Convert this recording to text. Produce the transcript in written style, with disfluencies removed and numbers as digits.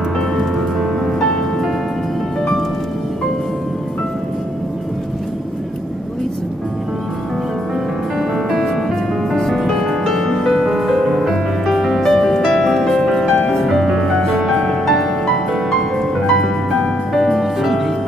(no speech)